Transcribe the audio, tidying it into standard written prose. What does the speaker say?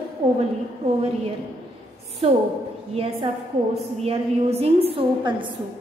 Over here. Soap. Yes, of course, we are using soap also.